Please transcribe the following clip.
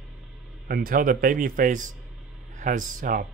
Until the baby face has